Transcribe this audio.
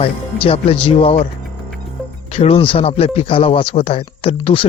आहे, जे आपल्या जीवावर खेळून सण आपल्या पिकाला वाचवत आहेत. तर दुसरे.